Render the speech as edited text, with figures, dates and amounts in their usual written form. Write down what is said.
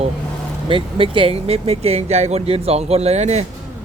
ไม่เกรงใจคนยืนสองคนเลยนะนี่